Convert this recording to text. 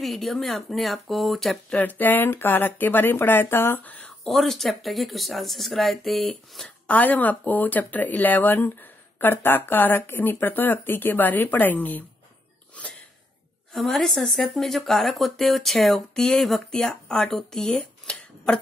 Video में आपने आपको चैप्टर 10 कारक के बारे में पढ़ाया था और उस चैप्टर के क्वेश्चन आंसर्स कराए थे। आज हम आपको चैप्टर 11 कर्ता कारक यानी प्रथम विभक्ति के बारे में पढ़ाएंगे। हमारे संस्कृत में जो कारक होते हैं वो 6 होती है, विभक्तियां 8 होती है।